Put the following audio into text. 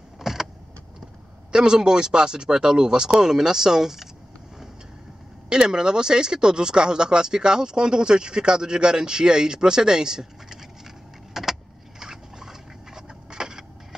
Temos um bom espaço de porta-luvas com iluminação. E lembrando a vocês que todos os carros da Classificarros contam com certificado de garantia aí de procedência.